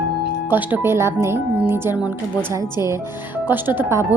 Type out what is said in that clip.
কষ্ট পেয়ে লাভ নেই, নিজের মনকে বোঝাই যে কষ্ট তো পাবো।